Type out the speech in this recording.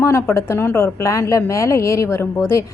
அவமானப்படுத்தணுன்ற ஒரு பிளானில் மேலே ஏறி வரும்போது.